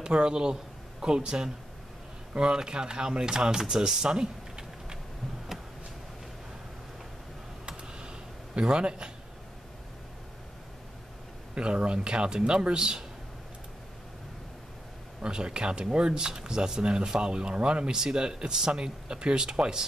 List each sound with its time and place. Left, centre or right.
0.0 s speech: right
7.6 s computer keyboard: right
8.5 s speech: right
11.5 s speech: right
15.2 s speech: right